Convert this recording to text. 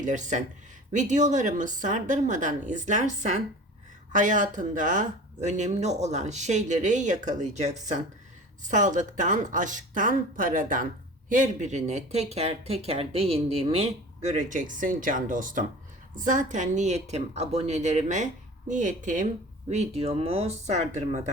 Bilirsin. Videolarımı sardırmadan izlersen hayatında önemli olan şeyleri yakalayacaksın. Sağlıktan, aşktan, paradan her birine teker teker değindiğimi göreceksin can dostum. Zaten niyetim abonelerime, niyetim videomu sardırmadan.